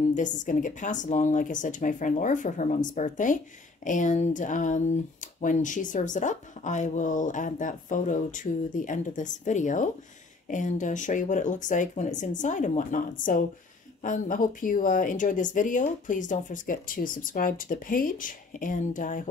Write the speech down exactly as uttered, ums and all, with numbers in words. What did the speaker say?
This is gonna get passed along, like I said, to my friend Laura for her mom's birthday. And um, when she serves it up, I will add that photo to the end of this video and uh, show you what it looks like when it's inside and whatnot. So um, I hope you uh, enjoyed this video. Please don't forget to subscribe to the page, and I hope